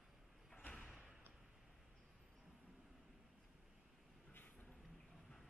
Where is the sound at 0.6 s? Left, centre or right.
Left.